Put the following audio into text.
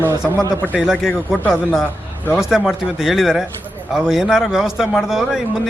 ಸಂಬಂಧಪಟ್ಟ ಇಲಾಖೆಗೆ ಕೊಟ್ಟು ಅದನ್ನು ವ್ಯವಸ್ಥೆ ಮಾಡ್ತೀವಿ ಅಂತ ಹೇಳಿದ್ದಾರೆ. ಅವು ಏನಾರು ವ್ಯವಸ್ಥೆ ಮಾಡಿದವ್ರೆ ಈ ಮುಂದಿನ.